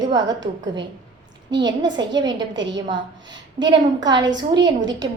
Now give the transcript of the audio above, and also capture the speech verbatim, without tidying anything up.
மெதுவாக தூக்குவேன். நீ என்ன செய்ய வேண்டும் தெரியுமா? தினமும் காலை சூரியன் உதிக்கும்.